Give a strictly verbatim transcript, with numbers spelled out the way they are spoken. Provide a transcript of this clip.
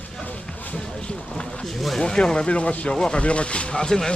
我叫人来买拢较俗，我家买拢较贵。